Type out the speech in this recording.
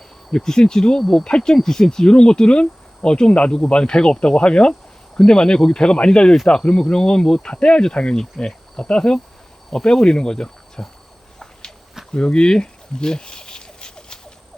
9cm도 뭐 8.9cm 이런 것들은 좀 놔두고, 만약 배가 없다고 하면. 근데 만약에 거기 배가 많이 달려 있다 그러면 그런 건 뭐 다 떼야죠, 당연히. 예, 다 따서 빼버리는 거죠. 자, 여기 이제.